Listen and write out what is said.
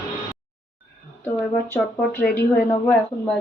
তো এবার চটপট রেডি হয়ে নেবো। এখন।